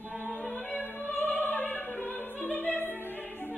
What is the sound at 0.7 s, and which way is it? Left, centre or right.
Opera, left.